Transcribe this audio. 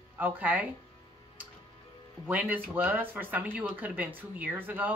Okay. When this was, for some of you, it could have been 2 years ago.